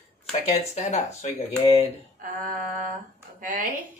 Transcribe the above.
Second, stand up, swing again. Okay.